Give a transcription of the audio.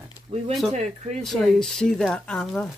We went to a cruise. So you see that on the.